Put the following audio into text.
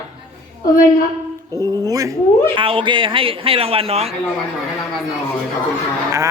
โอเว่นครับ โอ้ยโอเคให้รางวัลน้อง ให้รางวัลหน่อยให้รางวัลหน่อยขอบคุณครับ